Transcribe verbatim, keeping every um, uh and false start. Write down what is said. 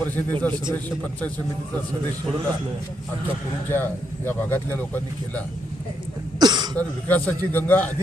परिषदेचा सदस्य, पंचायत समितीचा सदस्य आमच्या पूर्वीच्या या भागातल्या लोकांनी केला, तर विकासाची गंगा अधिक.